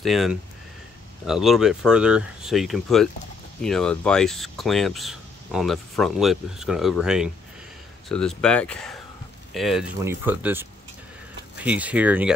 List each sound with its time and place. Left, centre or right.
0.0 s speech: centre